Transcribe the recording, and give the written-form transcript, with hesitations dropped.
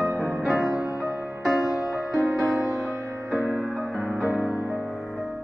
(no speech)